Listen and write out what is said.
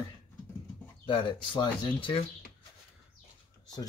That it slides into. So